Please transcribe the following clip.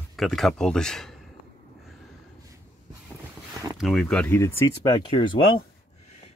Got the cup holders. And we've got heated seats back here as well.